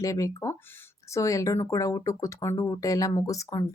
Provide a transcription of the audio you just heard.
ಬೇಕು. ಸೊ ಎಲ್ಲರೂ ಕೂಡ ಊಟಕ್ಕೆ ಕೂತ್ಕೊಂಡು ಊಟ ಎಲ್ಲ ಮುಗಿಸ್ಕೊಂಡ್ವಿ.